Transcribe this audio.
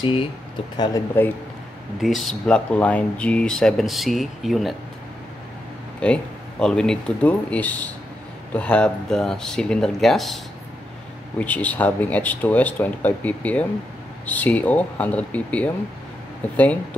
To calibrate this Blackline G7C unit. Okay, all we need to do is to have the cylinder gas, which is having H2S 25 ppm, CO 100 ppm, methane